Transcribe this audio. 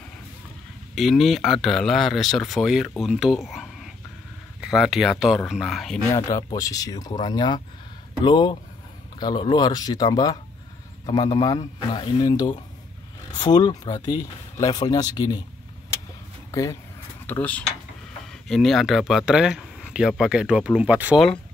Ini adalah reservoir untuk radiator. Nah, ini ada posisi ukurannya low. Kalau low harus ditambah teman-teman. Nah, ini untuk full berarti levelnya segini. Oke, terus ini ada baterai, dia pakai 24 volt.